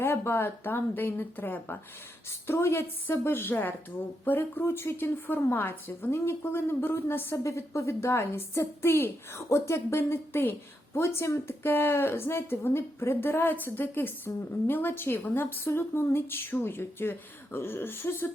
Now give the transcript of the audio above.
Треба там, де й не треба. Строять з себе жертву, перекручують інформацію, вони ніколи не беруть на себе відповідальність. Це ти, от якби не ти. Потім таке, знаєте, вони придираються до якихось мілочей, вони абсолютно не чують. Щось.